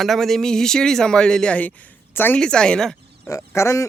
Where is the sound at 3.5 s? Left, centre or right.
Left.